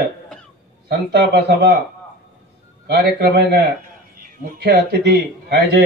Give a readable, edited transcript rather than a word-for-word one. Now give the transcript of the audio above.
संताप सभा कार्यक्रमेन मुख्य अतिथि हायजे।